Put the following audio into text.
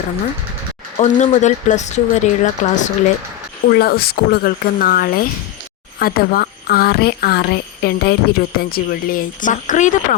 1 മുതൽ +2 വരെയുള്ള ക്ലാസ്സുകളിൽ ഉള്ള സ്കൂളുകൾക്ക് നാളെ അഥവാ 6/6/2025 വെള്ളിയാഴ്ച. ബക്രീദ്.